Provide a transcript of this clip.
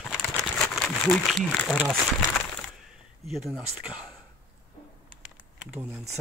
Dwójki oraz jedenastka do nęcenia.